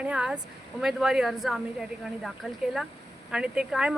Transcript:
आज उमेदवारी अर्ज आम्ही त्या ठिकाणी दाखल केला आणि ते काय.